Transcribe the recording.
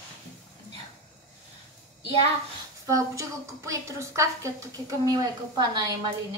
Ja w Wałbrzychu kupuję truskawki od takiego miłego pana i maliny.